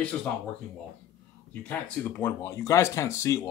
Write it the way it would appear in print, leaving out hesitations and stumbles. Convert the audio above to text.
It's just not working well. You can't see the board well. You guys can't see it well.